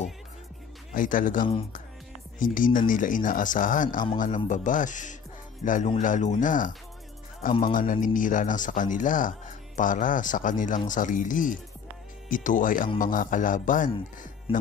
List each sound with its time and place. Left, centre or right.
0.9 s speech: left